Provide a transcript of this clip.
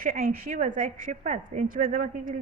180 वजा 105 यांची वजाबाकी केली.